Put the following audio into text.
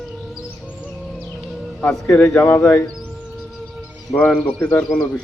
আজকের এই জানাজায় বয়ান বক্তৃতার কোনো